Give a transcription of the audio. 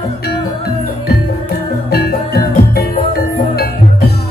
(no speech)